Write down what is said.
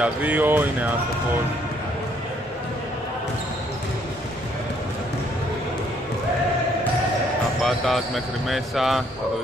Για 2, είναι άστοχος. Καπάτας μέχρι μέσα, θα το